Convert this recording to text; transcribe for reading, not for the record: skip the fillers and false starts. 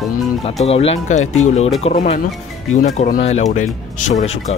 Con una toga blanca de estilo greco-romano y una corona de laurel sobre su cabeza.